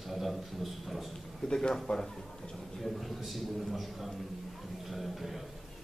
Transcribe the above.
A dat 100%. Cât de grav pare a fi această? Eu cred că sigur nu va juca în următoarea perioadă.